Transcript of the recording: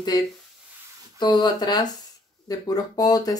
Todo atrás de puros potes.